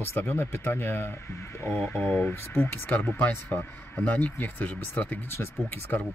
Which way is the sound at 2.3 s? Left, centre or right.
Left.